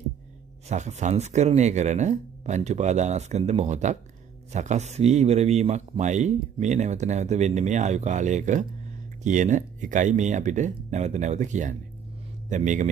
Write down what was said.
සංස්කරණය කරන පංච උපාදානස්කන්ධ මොහොතක් සකස් වී ඉවර වීමක්මයි මේ නැවත නැවත වෙන්නේ මේ ආයු කාලයක කියන එකයි මේ අපිට නැවත නැවත කියන්නේ. දැන් මේක.